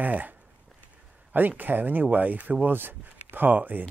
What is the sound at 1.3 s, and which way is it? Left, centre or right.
Speech, right.